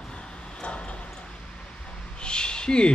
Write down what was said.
She.